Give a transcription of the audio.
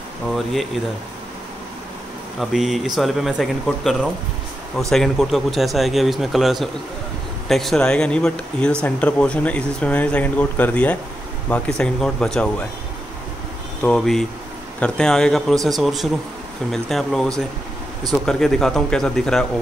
और ये इधर। अभी इस वाले पे मैं सेकंड कोट कर रहा हूँ और सेकंड कोट का कुछ ऐसा है कि अभी इसमें कलर टेक्सचर आएगा नहीं, बट ये जो सेंटर पोर्शन है इसी पे मैंने सेकंड कोट कर दिया है, बाकी सेकंड कोट बचा हुआ है। तो अभी करते हैं आगे का प्रोसेस और शुरू, फिर मिलते हैं आप लोगों से। इसको करके दिखाता हूँ कैसा दिख रहा है।